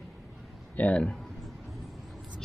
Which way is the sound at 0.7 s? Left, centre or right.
Left.